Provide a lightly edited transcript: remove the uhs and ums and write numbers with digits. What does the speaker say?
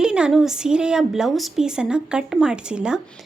ಇಲ್ಲಿ ನಾನು ಸೀರೆಯ ಬ್ಲೌಸ್ ಪೀಸನ್ನು ಕಟ್ ಮಾಡಿಸಿಲ್ಲ.